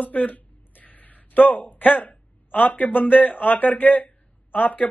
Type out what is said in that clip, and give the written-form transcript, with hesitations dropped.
फिर तो खैर आपके बंदे आकर के आपके।